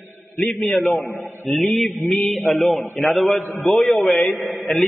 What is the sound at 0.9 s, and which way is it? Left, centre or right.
Speech, left.